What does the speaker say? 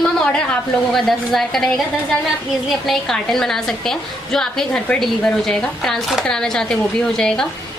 Minimum order आप लोगों का 10,000 का रहेगा। 10,000 में आप इजीली अपना एक कार्टन बना सकते हैं जो आपके घर पर डिलीवर हो जाएगा। ट्रांसपोर्ट कराना चाहते हैं वो भी हो जाएगा।